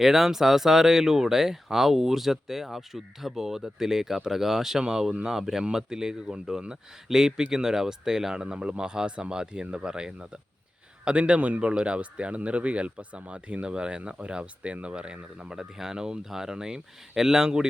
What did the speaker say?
ഏഴാം സഹസാരയിലൂടെ ആ ഊർജത്തെ ആ ശുദ്ധബോധത്തിലേക്ക്, ആ പ്രകാശമാവുന്ന ആ ബ്രഹ്മത്തിലേക്ക് കൊണ്ടുവന്ന് ലയിപ്പിക്കുന്ന ഒരവസ്ഥയിലാണ് നമ്മൾ മഹാസമാധി എന്ന് പറയുന്നത്. അതിന്റെ മുൻപുള്ളൊരവസ്ഥയാണ് നിർവികൽപ്പ സമാധി എന്ന് പറയുന്ന ഒരവസ്ഥയെന്ന് പറയുന്നത്. നമ്മുടെ ധ്യാനവും ധാരണയും എല്ലാം കൂടി.